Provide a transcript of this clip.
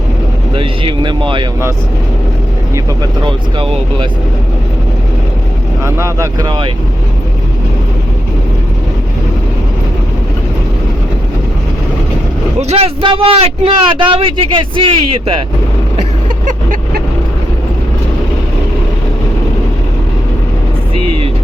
Дощів немає в нас, Дніпропетровська область. А надо край. Уже здавать надо, а ви тільки сієте. Сіють.